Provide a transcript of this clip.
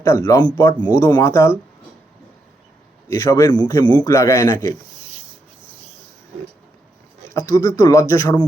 একটা লম্পট মদো মাতাল, এসবের মুখে মুখ লাগায় না কেউ। আর তোদের তো লজ্জা শরম।